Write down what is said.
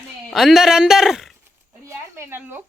અંદર અંદર. અરે યાર, મેં લોક.